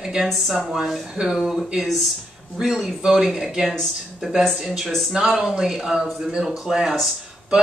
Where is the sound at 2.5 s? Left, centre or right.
Centre.